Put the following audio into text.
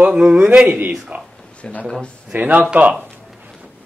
胸にでいいですか？背中。背中。